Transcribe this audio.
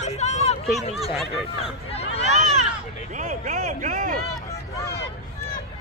Jamie's bad right now. Go, go, go!